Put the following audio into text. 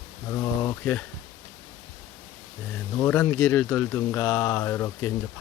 이렇게 노란 길을 돌든가 이렇게 이제.